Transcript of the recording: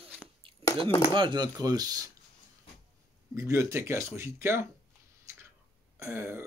D'un ouvrage de notre bibliothèque Astrogitka,